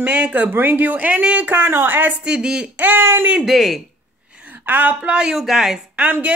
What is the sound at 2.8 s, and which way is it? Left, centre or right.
Speech, right.